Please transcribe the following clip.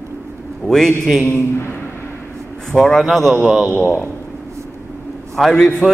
Waiting for another world war. I refer